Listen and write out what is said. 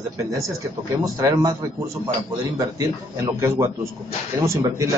Dependencias que toquemos, traer más recursos para poder invertir en lo que es Huatusco. Queremos invertirle.